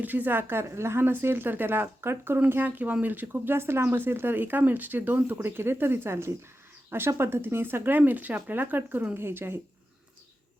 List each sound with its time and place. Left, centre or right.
0.0 s speech: right
0.6 s speech: right